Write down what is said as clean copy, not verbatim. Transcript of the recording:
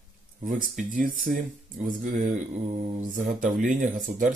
В экспедиции изготовления государственных.